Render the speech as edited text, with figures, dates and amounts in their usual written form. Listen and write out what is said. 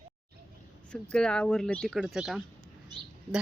सगळं आवरलं तिकडचं काम.